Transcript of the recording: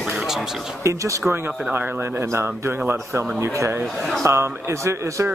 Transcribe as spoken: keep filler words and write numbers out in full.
Over here at Somerstage. In just growing up in Ireland and um, doing a lot of film in the U K, um, is there is there